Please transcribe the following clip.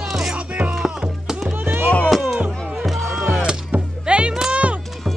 Dej mu!